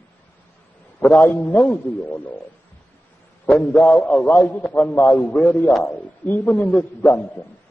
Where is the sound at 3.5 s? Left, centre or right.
Centre.